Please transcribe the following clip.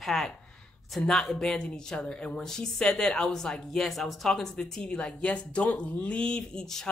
Pack to not abandon each other. And when she said that, I was like, yes. I was talking to the TV like, yes, don't leave each